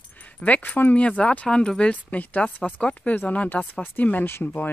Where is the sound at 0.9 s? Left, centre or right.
Left.